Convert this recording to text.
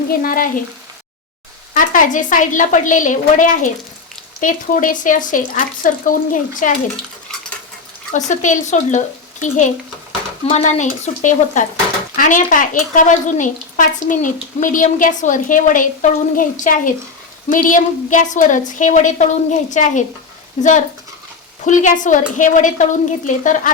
घेणार आहे. आता जे साईडला पडलेले वडे आहेत ते थोडेसे असे आत सरकवून घ्यायचे आहेत. असं तेल सोडलं की हे मनाने सुट्टे होतात. आणि आता एका बाजूने 5 मिनिट मीडियम गॅसवर हे वडे तळून घ्यायचे आहेत. मीडियम गॅसवरच हे वडे तळून घ्यायचे आहेत. जर फुल गॅसवर हे वडे तळून घेतले तर.